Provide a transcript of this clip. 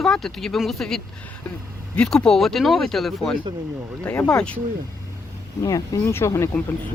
Тоді би мусив відкуповувати новий телефон. Подивися на нього. Він Та я бачу. компенсує. Ні, він нічого не компенсує.